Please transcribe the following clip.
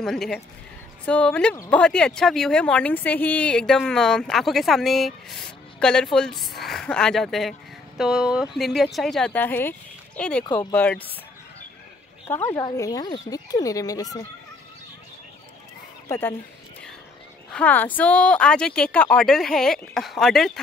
मंदिर है। सो मतलब बहुत ही अच्छा व्यू है। मॉर्निंग से ही एकदम आंखों के सामने कलरफुल्स आ जाते हैं, तो दिन भी अच्छा ही जाता है। ये देखो बर्ड्स कहाँ जा रहे हैं यार, दिख क्यों नहीं रहे मेरे इसमें, पता नहीं। हाँ, सो आज एक केक का ऑर्डर है, ऑर्डर।